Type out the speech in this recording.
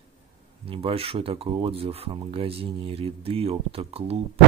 Небольшой такой отзыв о магазине «Ряды», «Оптоклуб».